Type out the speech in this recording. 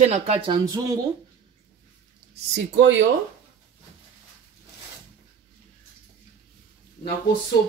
Na kati ya nzungu sikoyo nakosopa.